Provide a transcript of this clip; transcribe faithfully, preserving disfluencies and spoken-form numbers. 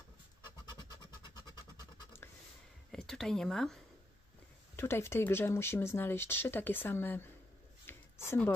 Tutaj nie ma. Tutaj w tej grze musimy znaleźć trzy takie same symbole.